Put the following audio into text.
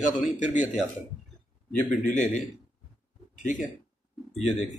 तो नहीं, फिर भी एहतियातन ये भिंडी ले लें, ठीक है। ये देखें।